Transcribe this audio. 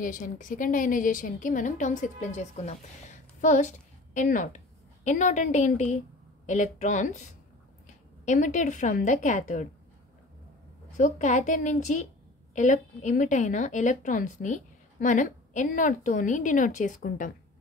Second అయనైజేషన్కి మనం terms explain చేసుకుందాం. First N naught. N naught అంటే ఏంటి? Electrons emitted from the cathode. So cathode నుంచి ఎమిట్ అయిన ఎలక్ట్రాన్స్ని మనం ఎన్ నాట్తోని డినోట్ చేసుకుంటాం.